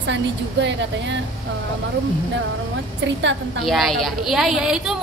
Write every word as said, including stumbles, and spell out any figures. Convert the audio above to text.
Sandi juga ya katanya uh, almarhum dan almarhumah cerita tentang Iya iya iya iya itu.